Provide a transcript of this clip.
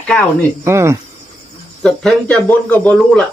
9 นี่ จะเทิงจะบนก็บ่รู้ละ